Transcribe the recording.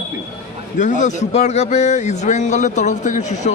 যেহেতু সুপার কাপে ইস্ট বেঙ্গলের তরফ থেকে শীর্ষ।